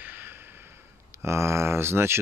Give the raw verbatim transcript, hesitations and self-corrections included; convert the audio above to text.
А, значит,